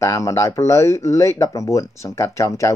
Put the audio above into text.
តាមបណ្ដោយផ្លូវលេខ19 សង្កាត់ចោមចៅ។